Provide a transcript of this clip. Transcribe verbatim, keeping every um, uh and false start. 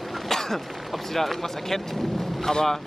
Ob sie da irgendwas erkennt. Aber